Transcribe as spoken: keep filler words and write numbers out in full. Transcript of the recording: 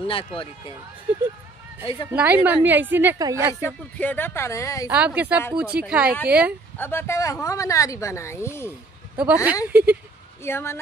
ना करी के ऐसे कुल खेदा- नहीं मम्मी, ऐसी नहीं कही। ऐसे कुल खेदा तारे ऐसे हम आपके सब पूछी पार करतनी। खाए के। अब बतावा, हम नारी बनाई? तो बता। ये हमर।